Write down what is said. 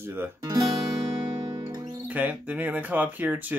Okay, then you're going to come up here to